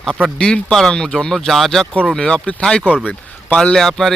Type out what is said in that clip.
আপনার ডিম পাড়ানোর জন্য যা যা করণীয় আপনি তাই করবেন। পারলে আপনার।